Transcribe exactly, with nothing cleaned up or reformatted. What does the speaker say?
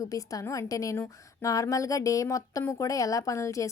చూపిస్తాను. అంటే నేను నార్మల్గా డే మొత్తము కూడా ఎలా పనులు చేసుకుంటాను.